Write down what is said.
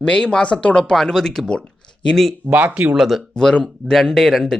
May മാസത്തോടൊപ്പം അനുവദിക്കുമ്പോൾ ഇനി ബാക്കിയുള്ളത് വെറും രണ്ടേ രണ്ട്.